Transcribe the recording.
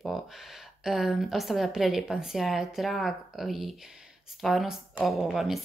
Ostavlja prelijepan sjaj trag i stvarno ovo vam je.